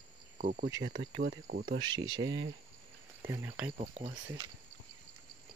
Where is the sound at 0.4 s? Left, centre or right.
Right.